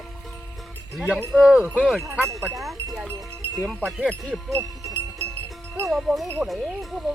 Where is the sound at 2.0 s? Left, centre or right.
Right.